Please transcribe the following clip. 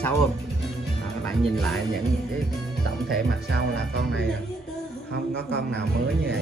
6 ohm. Các bạn nhìn lại những cái tổng thể mặt sau là con này không có con nào mới như vậy.